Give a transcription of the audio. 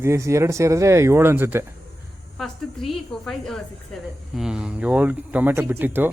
ಎರಡು ಸೇರಿದ್ರೆ ಏಳು ಅನ್ಸುತ್ತೆ. First 3, 4, 5, 6, 7. 7 tomato ಬಿಟ್ಟಿತ್ತು.